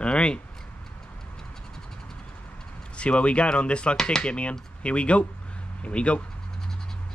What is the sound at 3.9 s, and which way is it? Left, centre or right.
Rub, centre.